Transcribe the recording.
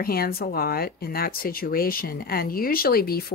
Hands a lot in that situation. And usually before